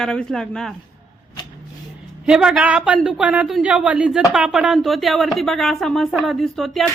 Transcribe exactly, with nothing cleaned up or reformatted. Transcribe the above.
करावीच लागणार. हे बघा, आपण दुकानातून जेव्हा लिज्जत पापड आणतो, त्यावरती बघा असा मसाला दिसतो. त्याच.